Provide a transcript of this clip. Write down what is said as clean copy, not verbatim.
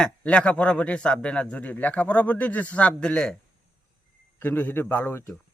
লেখাপড়ার প্রতি চাপ দেয় না। যদি লেখাপড়ার প্রতি যে চাপ দিলে কিন্তু সেটি ভালো হইতো।